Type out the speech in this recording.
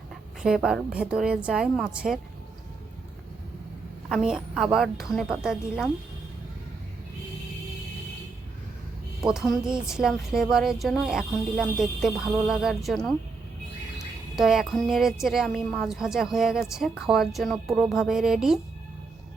Flavour ভেতরে যায় মাছের। আমি আবার ধনেপাতা দিলাম। প্রথম দিয়েছিলাম ফ্লেভারের জন্য, এখন দিলাম দেখতে ভালো লাগার জন্য। তো এখন নেড়ে চেড়ে আমি মাছ ভাজা হয়ে গেছে, খাওয়ার জন্য পুরোভাবে রেডি।